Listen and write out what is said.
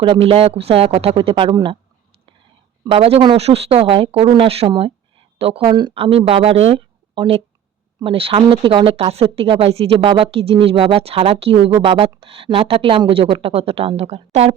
করে মিলায়া কুচায়া কথা কইতে পারুম না। বাবা যখন অসুস্থ হয় করোনার সময়, তখন আমি বাবারে অনেক মানে সামনের থেকে অনেক কাছের থেকে পাইছি যে বাবা কি জিনিস, বাবা ছাড়া কি হইব, বাবা না থাকলে আমগো জগৎটা কতটা অন্ধকার। তার।